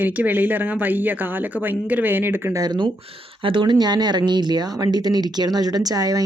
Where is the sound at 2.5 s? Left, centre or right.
Right.